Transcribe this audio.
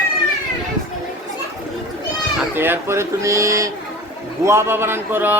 আচ্ছা, এরপরে তুমি গুয়াবা বানান করো।